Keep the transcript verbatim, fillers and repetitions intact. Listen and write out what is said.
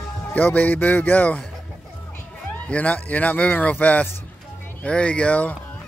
Go, baby boo, go. You're not, you're not moving real fast. There you go.